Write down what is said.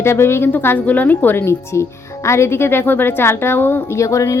এটা ভেবেই কিন্তু কাজগুলো আমি করে নিচ্ছি। আর এদিকে দেখো এবারে চালটাও ইয়ে করে নিলাম।